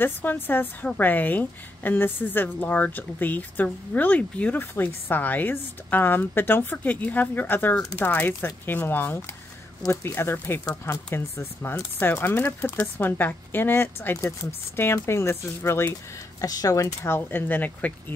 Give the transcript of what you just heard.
This one says hooray, and this is a large leaf. They're really beautifully sized, but don't forget you have your other dies that came along with the other paper pumpkins this month. So I'm going to put this one back in it. I did some stamping. This is really a show and tell and then a quick